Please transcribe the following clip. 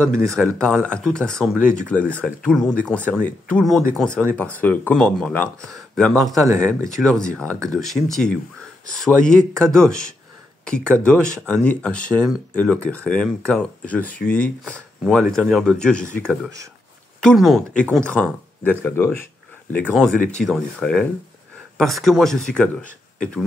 Ben Israël parle à toute l'assemblée du clan d'Israël. Tout le monde est concerné. Tout le monde est concerné par ce commandement-là. Ve'amarta lehem, et tu leur diras, Kedoshim tihiyu, soyez kadosh, ki kadosh ani Hashem Elokechem, car je suis, moi l'Éternel votre Dieu, je suis kadosh. Tout le monde est contraint d'être kadosh, les grands et les petits dans Israël, parce que moi je suis kadosh. Et tout le